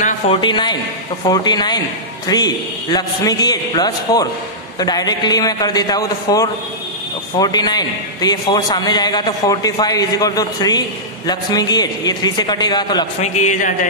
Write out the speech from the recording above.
49, तो 49 3 लक्ष्मी की as plus 4, तो डायरेक्टली मैं कर देता हूँ तो 4 49, तो ये 4 सामने जाएगा तो 45 is equal to 3 Lakshmi की एज, ये 3 से कटेगा तो लक्ष्मी की एज आ जाएगी।